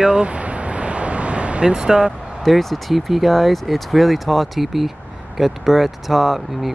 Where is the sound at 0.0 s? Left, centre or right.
Right.